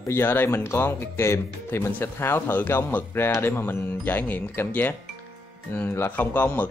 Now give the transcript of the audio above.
Bây giờ ở đây mình có một cái kìm thì mình sẽ tháo thử cái ống mực ra để mà mình trải nghiệm cái cảm giác là không có ống mực.